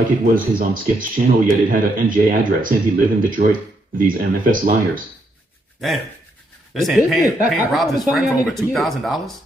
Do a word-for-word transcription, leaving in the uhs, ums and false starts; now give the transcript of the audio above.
It was his on Skip's channel, yet it had a N J address and he lived in Detroit. These M F S liars. Damn. They're saying Payne, Payne robbed his friend for over two thousand dollars?